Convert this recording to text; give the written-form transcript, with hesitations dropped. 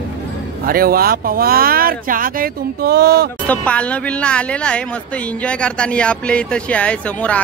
अरे वा पवार, छा गए तुम तो. मस्त पालना बिलना आलेला आहे, मस्त एन्जॉय करताना. आपले इथंशी आहे समोर.